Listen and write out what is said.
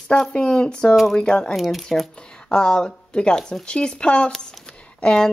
Stuffing, so we got onions here. We got some cheese puffs, and